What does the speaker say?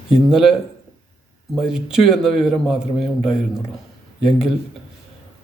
ഇന്നലെ മരിച്ചു എന്ന വിവരം മാത്രമേ ഉണ്ടായിരുന്നുള്ളൂ. എങ്കിൽ.